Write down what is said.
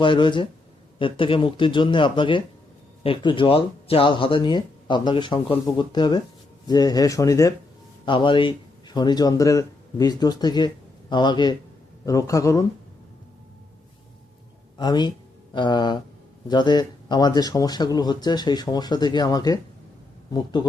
উপায় রয়েছে। এর থেকে মুক্তির জন্য আপনাকে একটু জল চাল হাতে নিয়ে আপনাকে সংকল্প করতে হবে যে হে শনিদেব, আমার এই শনিচন্দ্রের বিষ দোষ থেকে আমাকে রক্ষা করুন, আমি যাতে আমার যে সমস্যাগুলো হচ্ছে সেই সমস্যা থেকে আমাকে মুক্ত।